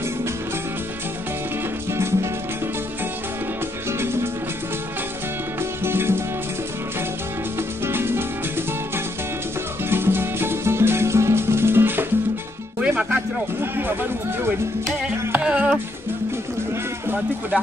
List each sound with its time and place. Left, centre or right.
1.9 s music: right
4.0 s music: right
5.6 s music: right
7.8 s music: right
9.8 s music: right
12.8 s music: centre
13.6 s speech: right
15.0 s music: centre